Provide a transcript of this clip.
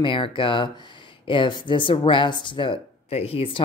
America, if this arrest that he's